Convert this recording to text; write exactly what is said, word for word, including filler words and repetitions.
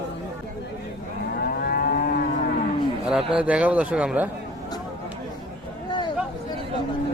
আর আপনাদের দেখাবো দর্শক আমরা।